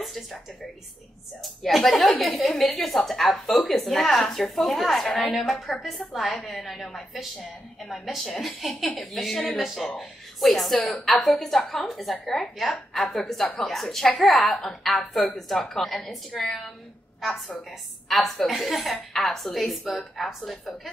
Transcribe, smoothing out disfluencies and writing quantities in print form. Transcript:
Distracted very easily. So yeah, but no, you've committed yourself to AbFocus, and that keeps your focus. Yeah, and I know my purpose of life, and I know my vision and my mission. Vision and mission. Wait, so abfocus.com, is that correct? Yep. Abfocus.com. Yeah. So check her out on abfocus.com and Instagram. AbsFocus. AbsFocus. Absolutely. Facebook, Absolute Focus.